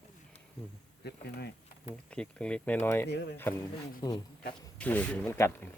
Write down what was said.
เล็กน้อย พริกเล็กๆน้อย นี่ ๆคัน กัด นี่มันกัด